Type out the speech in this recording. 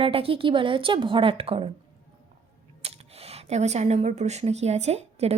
করাটাকে কি বলা হচ্ছে? ভরাটকরণ। দেখো 4 নম্বর প্রশ্ন কি আছে, যেটা